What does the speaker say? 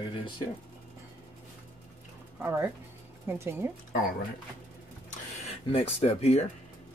It is, yeah. All right. Continue. All right. Next step here.